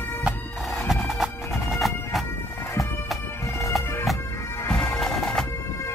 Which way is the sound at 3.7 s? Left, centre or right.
Centre.